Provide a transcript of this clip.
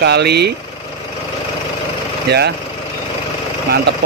Kali ya, mantep.